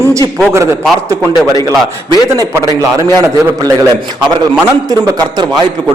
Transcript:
மிஞ்சி போகிறதை பார்த்து கொண்டே வரீங்களா? வேதனைப்படுறீங்களா? அருமையான தேவ பிள்ளைகளே, அவர்கள் மனம் திரும்ப கர்த்தர் வாய்ப்பு.